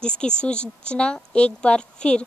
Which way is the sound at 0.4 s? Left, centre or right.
Left.